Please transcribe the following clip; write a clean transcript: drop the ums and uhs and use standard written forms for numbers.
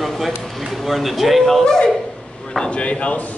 Real quick, we're in the J house. We're in the J house.